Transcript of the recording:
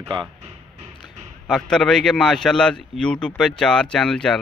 का। अख्तर भाई के माशाल्लाह यूट्यूब पे 4 चैनल चल।